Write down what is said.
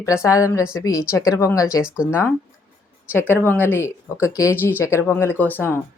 ప్రసాదం రెసిపీ చక్కెర పొంగల్ చేసుకుందాం. చక్కెర పొంగలి 1 కేజీ చక్కెర పొంగలి కోసం.